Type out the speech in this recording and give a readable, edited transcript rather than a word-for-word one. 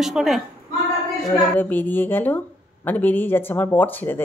করে। এবার আমরা বেরিয়ে গেল, মানে বেরিয়ে যাচ্ছে, আমার বর ছেড়ে দেবে।